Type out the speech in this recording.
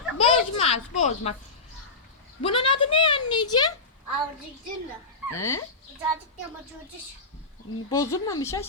Bozmaz, bozmaz. Bunun adı ne anneciğim? Avcıktın da. He? Birazcık yamacı. Bozulmamış.